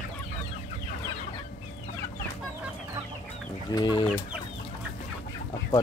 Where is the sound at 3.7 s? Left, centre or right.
Centre.